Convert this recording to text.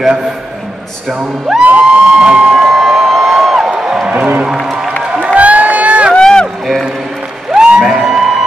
Jeff and Stone, and Mike, and Boone, and Ed, and Matt.